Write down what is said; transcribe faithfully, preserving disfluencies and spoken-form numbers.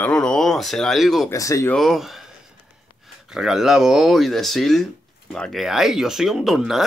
No, no, hacer algo, qué sé yo. Regar la voz y decir la que hay. Yo soy un don nadie.